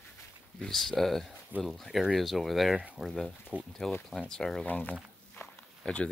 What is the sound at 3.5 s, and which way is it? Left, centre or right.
Speech, left.